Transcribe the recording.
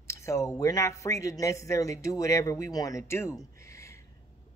So we're not free to necessarily do whatever we want to do.